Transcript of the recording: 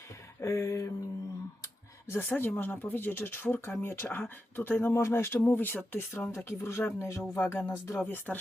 W zasadzie można powiedzieć, że czwórka mieczy, a tutaj no można jeszcze mówić od tej strony takiej wróżebnej, że uwaga na zdrowie.